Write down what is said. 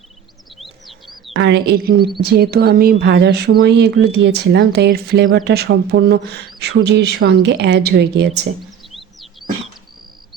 আর যেহেতু আমি ভাজার সময়ই এগুলো দিয়েছিলাম, তাই এর ফ্লেভারটা সম্পূর্ণ সুজির সঙ্গে অ্যাড হয়ে গিয়েছে।